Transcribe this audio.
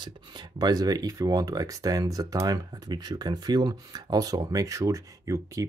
By the way, if you want to extend the time at which you can film, also make sure you keep